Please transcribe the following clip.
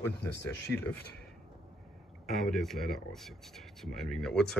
Unten ist der Skilift, aber der ist leider aus jetzt. Zum einen wegen der Uhrzeit.